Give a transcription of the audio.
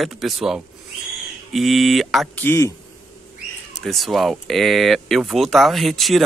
Pessoal? E aqui, pessoal, eu vou tá retirando.